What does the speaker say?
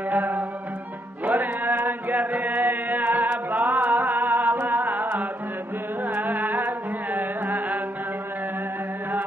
وەرەگەڕێ باڵات بمێنەوە.